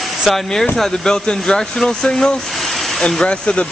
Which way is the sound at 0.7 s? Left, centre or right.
Centre.